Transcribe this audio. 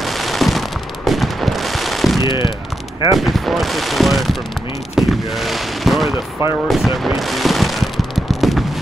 Yeah. Happy 4th of July from me to you guys. Enjoy the fireworks that we do tonight.